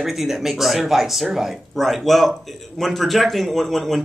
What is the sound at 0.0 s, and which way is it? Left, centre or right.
Speech, centre.